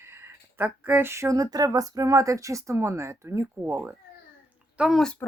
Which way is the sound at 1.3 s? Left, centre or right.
Right.